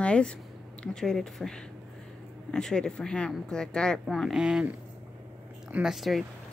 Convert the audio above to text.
Anyways, I traded for him because I got one in mystery.